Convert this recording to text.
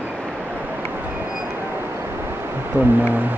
ຕົ້ນ